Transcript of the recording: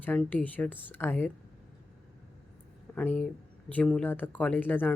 छान T shirts आहेत आणि जी मुलं आता कॉलेजला जाणार.